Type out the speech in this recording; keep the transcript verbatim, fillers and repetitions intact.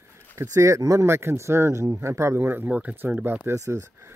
Could see it. And one of my concerns, and I'm probably the one that was more concerned about this, is